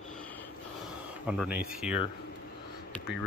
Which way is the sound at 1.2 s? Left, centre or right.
Centre.